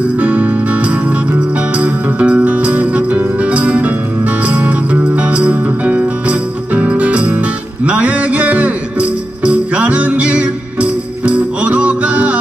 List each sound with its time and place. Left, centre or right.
0.2 s music: right
7.8 s a sound: right
9.4 s music: right